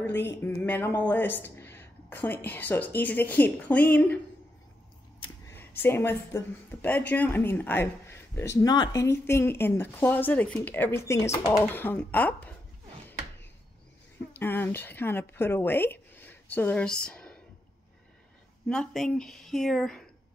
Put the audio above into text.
Really minimalist, clean, so it's easy to keep clean. Same with the bedroom. I mean, there's not anything in the closet. I think everything is all hung up and kind of put away. So there's nothing here.